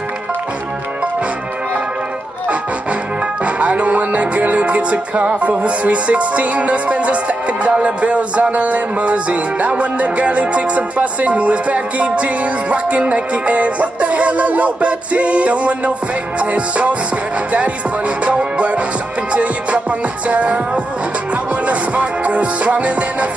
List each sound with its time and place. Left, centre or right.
3.4 s music: right